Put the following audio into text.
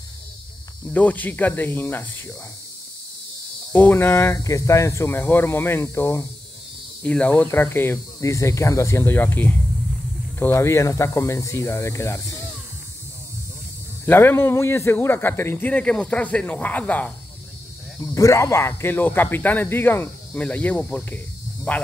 Dos chicas de gimnasio. Una que está en su mejor momento y la otra que dice, ¿qué ando haciendo yo aquí? Todavía no está convencida de quedarse. La vemos muy insegura, Catherine. Tiene que mostrarse enojada, brava, que los capitanes digan, me la llevo porque va a